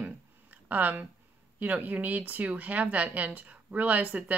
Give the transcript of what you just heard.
You know, you need to have that and realize that.